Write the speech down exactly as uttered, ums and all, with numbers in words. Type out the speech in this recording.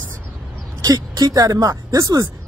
Keep, keep that in mind. This was